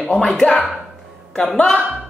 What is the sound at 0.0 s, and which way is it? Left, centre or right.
A woman's voice, centre.